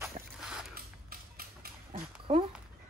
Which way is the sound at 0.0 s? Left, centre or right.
Centre.